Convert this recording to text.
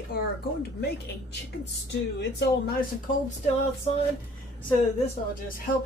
Are going to make a chicken stew. It's all nice and cold still outside, so this will just help.